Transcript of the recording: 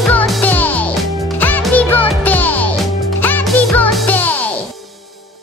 Birthday! Happy birthday! Happy birthday!